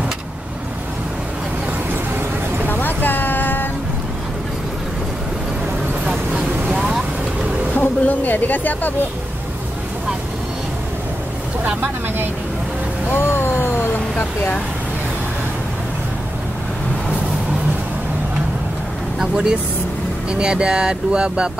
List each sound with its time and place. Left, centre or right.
2.7 s music: left
6.0 s vehicle: right
7.7 s vehicle: left
13.1 s vehicle: left
14.1 s vehicle: left
20.2 s speech: centre